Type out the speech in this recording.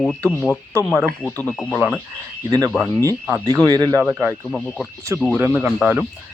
പൂത്ത് മൊത്തം മരം പൂത്ത് നിൽക്കുമ്പോഴാണ് ഇതിന്റെ ഭംഗി. അധികം ഉയരമില്ലാതെ കായ്ക്കുമ്പോൾ നമ്മൾ കുറച്ച് ദൂരെ നിന്ന് കണ്ടാലും.